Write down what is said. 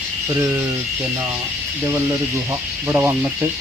ഒരു പിന്നെ ഇതേപോലുള്ളൊരു ഗുഹ ഇവിടെ വന്നിട്ട്.